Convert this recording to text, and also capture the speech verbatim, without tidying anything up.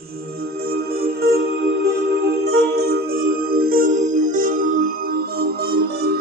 (no speech)